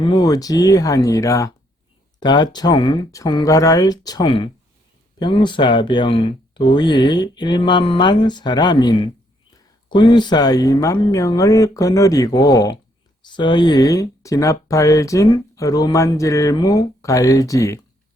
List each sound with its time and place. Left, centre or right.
0.0 s speech: centre